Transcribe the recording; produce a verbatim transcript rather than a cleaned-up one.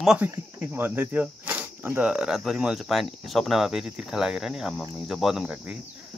Mummy भन्दै थियो। अन्त रातभरि मैले चाहिँ पानी सपनामा फेरि तिर्खा लागेर नि आमामा हिजो बदम खाएको थिएँ।